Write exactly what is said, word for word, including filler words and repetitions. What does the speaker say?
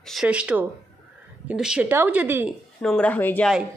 শ্রেষ্ঠ, কিন্তু সেটাও যদি নোংরা হয়ে যায়।